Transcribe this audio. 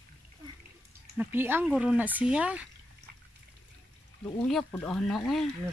Napiang guro na siya. Luuya pud ana eh.